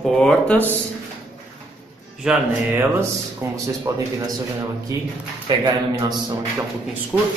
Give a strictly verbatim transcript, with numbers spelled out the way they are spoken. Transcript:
Portas, janelas, como vocês podem ver nessa janela aqui, pegar a iluminação aqui é um pouquinho escuro.